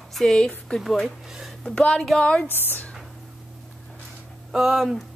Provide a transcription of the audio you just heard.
Safe, good boy. The bodyguards.